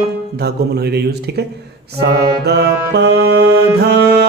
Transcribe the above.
धा कोमल होएगा यूज, ठीक है। सा गा पा धा।